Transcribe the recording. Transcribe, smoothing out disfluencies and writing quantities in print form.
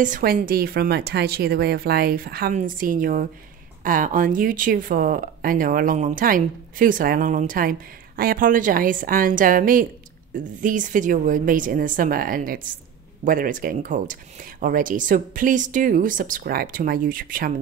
It's Wendy from Tai Chi, The Way of Life. Haven't seen you on YouTube for, I know, a long, long time. Feels like a long, long time. I apologize. And these videos were made in the summer and it's weather is getting cold already. So please do subscribe to my YouTube channel.